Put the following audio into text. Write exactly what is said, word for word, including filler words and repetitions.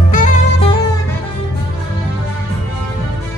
(no speech)